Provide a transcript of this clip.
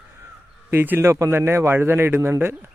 പീച്ചിലിന്റെ ഒപ്പം തന്നെ വഴുതന ഇടുന്നുണ്ട്.